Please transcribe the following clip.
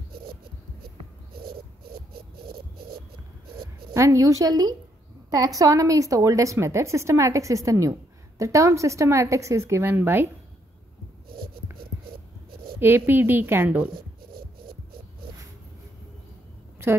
And usually taxonomy is the oldest method, systematics is the new. The term systematics is given by A.P.D. Candolle.